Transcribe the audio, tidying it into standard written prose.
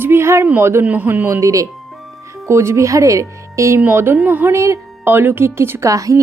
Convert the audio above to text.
কোচবিহার মদনমোহন মন্দিরে। কোচবিহারের এই মদনমোহনের অলৌকিক কিছু কাহিনী।